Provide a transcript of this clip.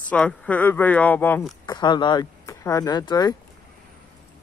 So here we are on Calle Kennedy.